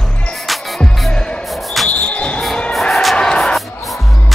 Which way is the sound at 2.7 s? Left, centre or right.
Centre.